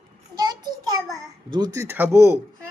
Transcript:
রুটি খাবো। রুটি খাবো।